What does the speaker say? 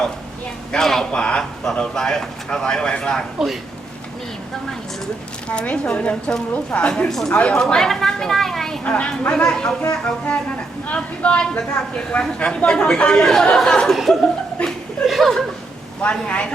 ก้าวเหลาขวาสอดเท้าซ้ายเท้าซ้ายเข้าไปข้างล่าง นี่มันต้องนั่งอย่างนี้ ใครไม่ชมฉันชมลูกสาวฉันคนเดียว ไม่มันนั่งไม่ได้ไง มันนั่ง ไม่เอาแค่นั่นอ่ะ เอาพี่บอล แล้วก็เอาเค้กไว้ ฮะ พี่บอลทำตาม วันไง